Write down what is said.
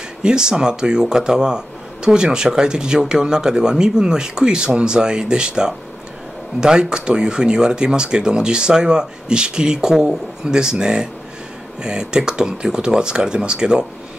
イエス様というお方は、当時の社会的状況の中では身分の低い存在でした。大工というふうに言われていますけれども、実際は石切り工ですね。テクトンという言葉が使われてますけど。